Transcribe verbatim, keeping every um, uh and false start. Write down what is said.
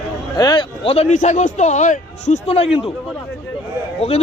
এই ওদের নেশাগ্রস্ত হয়, সুস্থ না কিন্তু ও কিন্তু।